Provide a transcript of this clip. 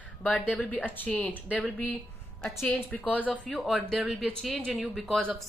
But there will be a change. There will be a change because of you, or there will be a change in you because of